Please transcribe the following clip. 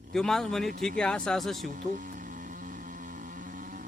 तो माणूस म्हणे, ठीक आहे, असं असं शिवतो.